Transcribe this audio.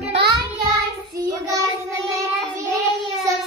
Bye guys. See you guys in the next video.